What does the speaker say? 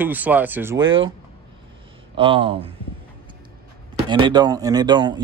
Two slots as well. And it don't,